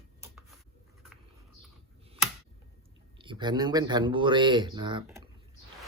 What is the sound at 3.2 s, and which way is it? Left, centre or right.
Speech, centre.